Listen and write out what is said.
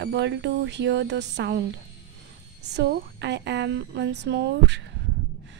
Able to hear the sound. So I am once more.